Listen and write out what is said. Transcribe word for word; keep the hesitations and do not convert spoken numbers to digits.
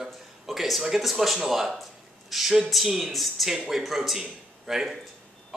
Okay, so I get this question a lot. Should teens take whey protein, right?